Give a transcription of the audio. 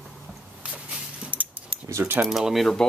These are 10 millimeter bolts.